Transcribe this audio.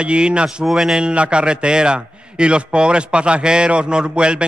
Gallinas suben en la carretera y los pobres pasajeros nos vuelven.